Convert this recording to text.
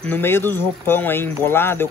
No meio dos roupão aí embolado, eu